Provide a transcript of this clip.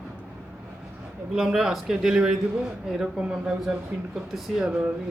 এগুলো আমরা আজকে ডেলিভারি দিব। এরকম আমরা উজাল প্রিন্ট করতেছি আর।